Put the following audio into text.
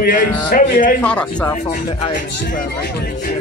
Products from the islands, Micronesia.